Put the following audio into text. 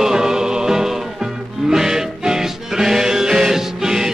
Με τις τρέλες.